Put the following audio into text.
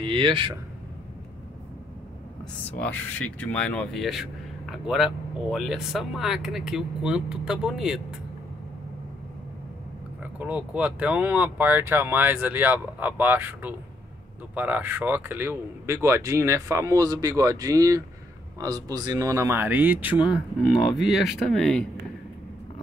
Eixo. Nossa, eu acho chique demais 9 eixo. Agora olha essa máquina aqui, o quanto tá bonita. Colocou até uma parte a mais ali abaixo do para-choque ali, o bigodinho, né? Famoso bigodinho. Umas buzinonas marítimas, um 9 eixo também.